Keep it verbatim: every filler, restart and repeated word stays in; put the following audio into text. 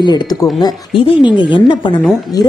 எடுத்துக்கோங்க. இதை நீங்க என்ன பண்ணணும்,